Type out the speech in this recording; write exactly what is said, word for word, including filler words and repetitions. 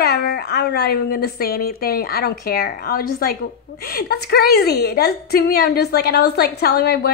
Whatever. I'm not even gonna say anything. I don't care. I was just like, that's crazy. That's to me. I'm just like, and I was like telling my boy.